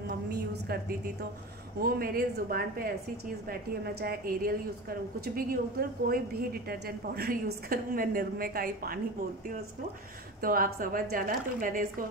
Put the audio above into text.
Mummy use करती थी, तो वो मेरे ज़ुबान पे ऐसी चीज़ बैठी है, मैं चाहे एरियल यूज़ करूँ, कुछ भी यूज़ करूँ, कोई भी detergent powder use करूँ, मैं निरमे का ही पानी बोलती हूँ उसको, तो आप समझ जाना। तो मैंने इसको